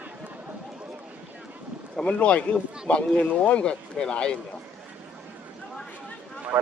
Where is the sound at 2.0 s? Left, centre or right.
Left.